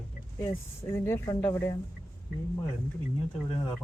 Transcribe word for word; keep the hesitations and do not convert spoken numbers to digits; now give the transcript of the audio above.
Yes, ഇതിന്റെ front അവിടെയാണ്. എന്തിന് ഇങ്ങനത്തെ എവിടെയാണ്?